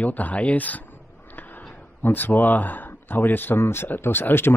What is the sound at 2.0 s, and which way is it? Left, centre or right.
Speech, left.